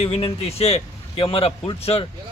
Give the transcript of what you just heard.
વિનંતી છે કે અમારા ફુલસર.